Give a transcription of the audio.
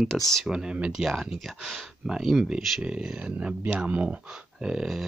Rappresentazione medianica, ma invece ne abbiamo.